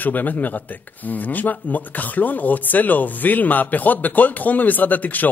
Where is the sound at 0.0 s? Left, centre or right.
Left.